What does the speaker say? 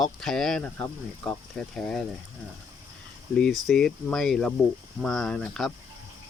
ก๊อกแท้นะครับนี่ก๊อกแท้ๆเลย receipt ไม่ระบุมานะครับ